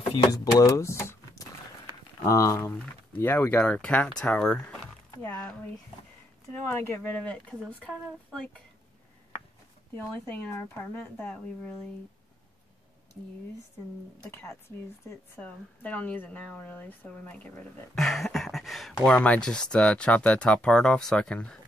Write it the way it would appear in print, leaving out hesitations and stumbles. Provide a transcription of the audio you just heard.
Fuse blows. Yeah, we got our cat tower. Yeah, we didn't want to get rid of it because it was kind of like the only thing in our apartment that we really used, and the cats used it, so they don't use it now really, so we might get rid of it. Or I might just chop that top part off so I can